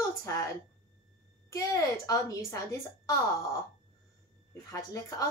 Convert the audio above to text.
Your turn. Good. Our new sound is R. We've had a look at our